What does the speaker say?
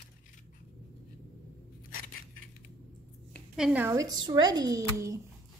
And now it's ready.